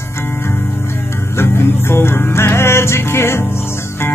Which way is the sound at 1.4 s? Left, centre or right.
Left.